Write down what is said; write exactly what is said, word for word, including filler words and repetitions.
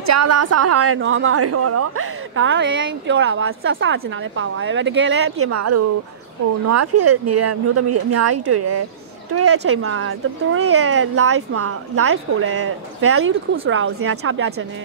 ကျားသားစားထားတဲ့နွားမတွေပေါ့နော်ဒါတော့ရိုင်းရိုင်းပြောတာပါဆက်စချင်တာလည်းပါပါတယ်ပဲတကယ်လည်းအပြင်မှာအဲ့လိုဟိုနွားဖြစ်နေတဲ့မျိုးသမီးတွေအများကြီးတွေ့တယ်တွေ့တဲ့အချိန်မှာသူတို့ရဲ့ life မှာ life ကိုလည်း value တစ်ခုဆိုတာကိုဇင်ကချပြချင်တယ်။